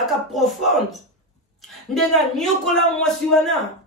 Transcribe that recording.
Profonde ndenge anyokola mwasi wana.